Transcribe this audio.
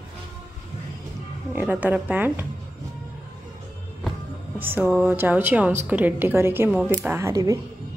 ଏଇଟା ତାର pant. Show ଯାଉଛି ଅଂଶକୁ ରେଡ଼ି କରିକି ମୁଁ ବି ବାହାରିବି।